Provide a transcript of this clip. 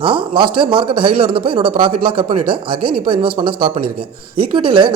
நான் last year market ஹையில் இருந்தப்போ என்னோட ப்ராஃபிட்லாம் கட் பண்ணிட்டேன். அகைன் இப்போ இன்வெஸ்ட் பண்ண ஸ்டார்ட் பண்ணியிருக்கேன். ஈக்விட்டியில்.